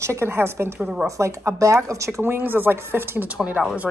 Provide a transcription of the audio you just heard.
Chicken has been through the roof. Like a bag of chicken wings is like $15 to $20 right